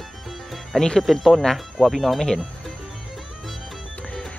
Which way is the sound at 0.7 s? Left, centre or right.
Centre.